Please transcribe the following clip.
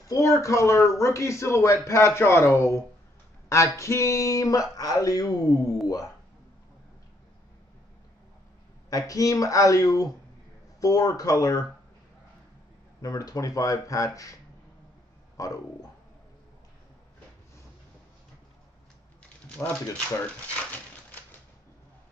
Four-color rookie silhouette patch auto, Akim Aliu. Akim Aliu, four-color, number 25 patch auto. Well, that's a good start.